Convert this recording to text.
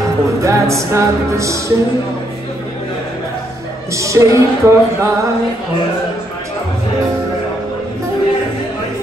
Oh, that's not the shape of my heart.